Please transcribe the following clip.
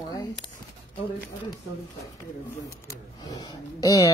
Oh, there's other sodas back here. And